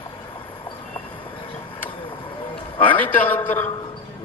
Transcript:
आणि त्यानंतर.